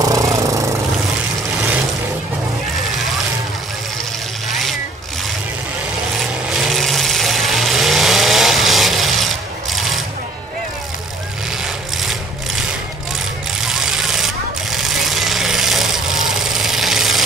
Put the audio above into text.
Ryder.